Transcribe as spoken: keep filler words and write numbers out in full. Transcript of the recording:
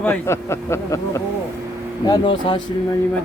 물어보고 야, 너 사실만 이만.